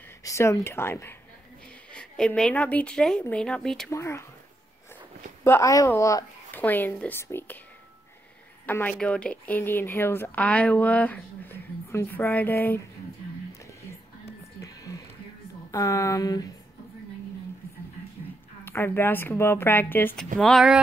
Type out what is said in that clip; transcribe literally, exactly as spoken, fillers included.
Sometime. It may not be today, it may not be tomorrow. But I have a lot planned this week. I might go to Indian Hills, Iowa on Friday. Um, I have basketball practice tomorrow.